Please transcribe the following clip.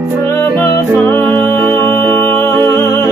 From afar.